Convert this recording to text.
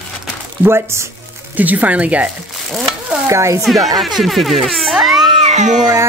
What did you finally get? Guys, he got action figures. More.